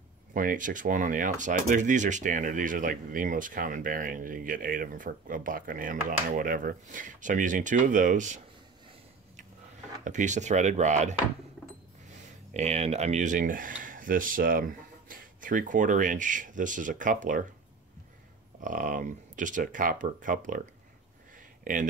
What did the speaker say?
0.861 on the outside. These are standard. These are like the most common bearings. You can get 8 of them for a buck on Amazon or whatever. So I'm using 2 of those, a piece of threaded rod, and I'm using this 3/4 inch. This is a coupler, just a copper coupler. And